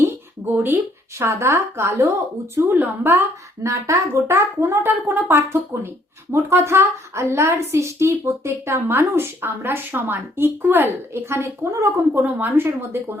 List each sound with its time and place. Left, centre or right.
0.5 s a woman's voice: right
5.0 s a woman's voice: right
5.7 s a woman's voice: right
12.1 s a woman's voice: right